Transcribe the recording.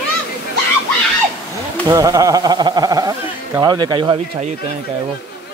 Cabal, donde cayó esa bicha ahí, también cayó.